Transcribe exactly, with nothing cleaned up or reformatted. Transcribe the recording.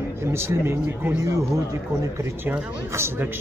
مسلمين، يكونوا يهود، يكونوا chrétiens، خص داك.